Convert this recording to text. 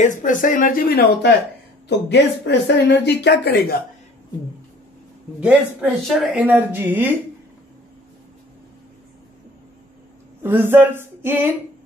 Gas pressure energy भी ना होता है, तो gas pressure energy क्या करेगा? Gas pressure energy results in